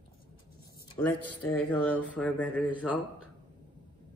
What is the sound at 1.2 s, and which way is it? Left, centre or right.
Speech, left.